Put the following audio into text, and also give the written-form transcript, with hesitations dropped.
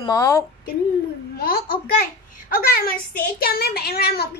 1. 91. Ok. Ok, mình sẽ cho mấy bạn ra một.